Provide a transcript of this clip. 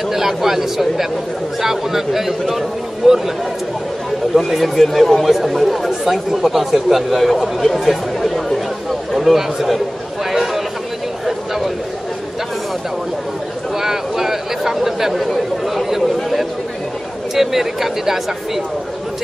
De la coalition Benno, ça on a loolu lu ñu wóor la. Donte yëg ngeen ne au moins am na cinq potentiels candidats yoo xam ne ñëpp Thiès lañu dëkk commune, wala loolu du si dara. Waaye loolu xam nga ñun foofu dawal taxuñoo daw. Waa les femmes de Benno, loolu yëngalu leen. 100 candidat sax fii.